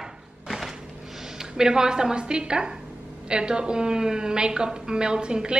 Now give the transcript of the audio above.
Vino con esta muestrica. Esto es un Makeup Melting Clay.